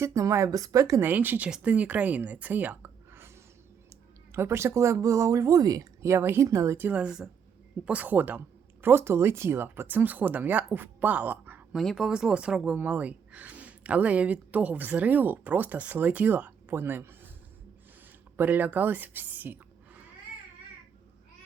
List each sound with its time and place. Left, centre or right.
0.0 s speech: right
1.0 s speech: right
6.1 s speech: right
6.5 s speech: right
6.9 s speech: centre
7.9 s speech: right
11.9 s speech: centre
12.7 s speech: right
18.3 s a woman's voice: right